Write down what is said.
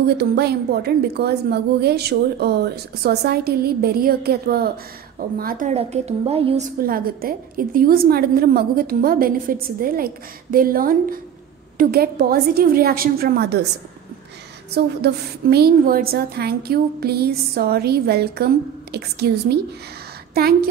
ತುಂಬ important because ಮಗುಗೆ ಸೊಸೈಟಿಲಿ ಬೆರೆಯೋಕ್ಕೆ ಅಥವಾ ಮಾತಾಡೋಕ್ಕೆ ತುಂಬ ಯೂಸ್ಫುಲ್ ಆಗುತ್ತೆ. ಇದು ಯೂಸ್ ಮಾಡಿದ್ರೆ ಮಗುಗೆ ತುಂಬ ಬೆನಿಫಿಟ್ಸ್ ಇದೆ. Like they learn to get positive reaction from others. So the main words are thank you, please, sorry, welcome, excuse me. Thank you.